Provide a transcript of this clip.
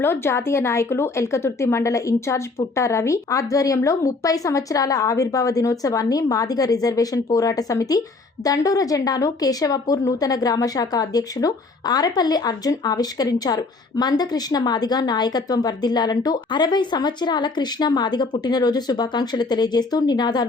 జాతీయ నాయకులు ఎల్కతుర్తి మండల ఇన్ఛార్జ్ పుట్టా రవి ఆధ్వర్యంలో 30 సంవత్సరాల ఆవిర్భావ దినోత్సవాన్ని మాదిగ రిజర్వేషన్ పోరాట సమితి దండోర జెండాను కేశవపూర్ నూతన గ్రామ శాఖ అధ్యక్షులు ఆరెపల్లి అర్జున్ ఆవిష్కరించారు. మందకృష్ణ మాదిగ నాయకత్వం వర్ధిల్లాలంటూ 60 సంవత్సరాల కృష్ణ మాదిగ పుట్టినరోజు శుభాకాంక్షలు తెలియజేస్తూ నినాదాలు.